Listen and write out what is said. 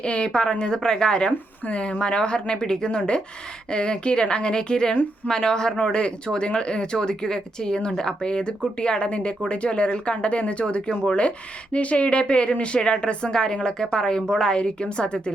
പറഞ്ഞത് പ്രകാരം മനോഹറിനെ പിടിക്കുന്നുണ്ട് കിരൺ. അങ്ങനെ കിരൺ മനോഹറിനോട് ചോദ്യങ്ങൾ ചോദിക്കുകയൊക്കെ ചെയ്യുന്നുണ്ട്. അപ്പോൾ ഏത് കുട്ടിയാണ് നിന്റെ കൂടെ ജ്വല്ലറിയിൽ കണ്ടത് എന്ന് ചോദിക്കുമ്പോൾ നിഷയുടെ പേരും നിഷയുടെ അഡ്രസ്സും കാര്യങ്ങളൊക്കെ പറയുമ്പോഴായിരിക്കും സത്യത്തിൽ.